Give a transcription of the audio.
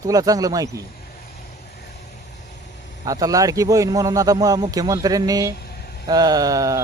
तुला चांगलं माहिती आहे. आता लाडकी बहीण म्हणून आता मुख्यमंत्र्यांनी.